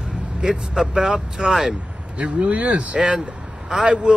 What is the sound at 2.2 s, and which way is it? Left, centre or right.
Speech, right.